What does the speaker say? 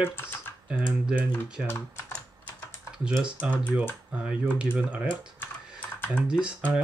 And then you can just add your given alert, and this alert.